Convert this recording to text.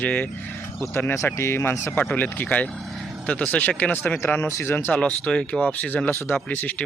म्हणजे उतरण्यासाठी माणसं पाठवलेत की काय, तर तसं शक्य नसतं मित्रांनो. सीझन चालू असतोय किंवा ऑफ सीझनला सुद्धा आपली सिस्टीम.